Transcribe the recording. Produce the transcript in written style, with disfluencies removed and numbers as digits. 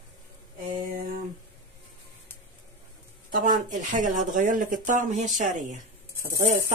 طبعا الحاجة اللي هتغير لك الطعم هي الشعرية، هتغير الطعم.